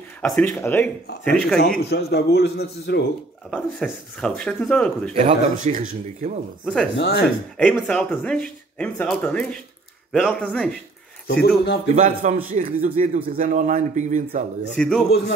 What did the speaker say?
אז ס'איז נישט קיין, רגע, ס'איז נישט קיין איד. שוין ס'דא א גלות אין ארץ ישראל. אוודאי וואס הייסט וואס האלט? שטייט אין זוהר הקדוש. ער האלט אז משיח איז שוין געקומען וואס? וואס הייסט? ניין. עימיצער האלט אז נישט? עימיצער האלט אז נישט? ווער האלט אז נישט? ס'דא. דו ווארטסט פאר משיח, דו זאגסט יעדן טאג איך זע נאר אליין פונקט ווי אונז אלע, יא? ס'דא.